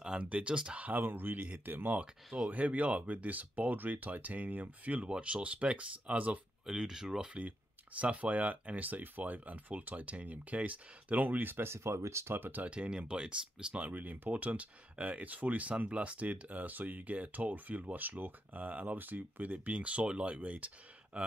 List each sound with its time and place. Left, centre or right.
0.2 s speech: right
0.8 s speech: right
2.5 s speech: right
6.6 s speech: centre
7.3 s speech: right
12.4 s speech: right
12.6 s speech: right
13.9 s speech: right